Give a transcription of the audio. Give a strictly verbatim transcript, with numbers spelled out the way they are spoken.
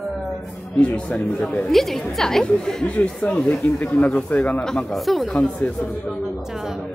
にじゅういっさいに向けて。にじゅういっさい？にじゅういっさいに平均的な女性がな、なんか完成するという。じゃあ。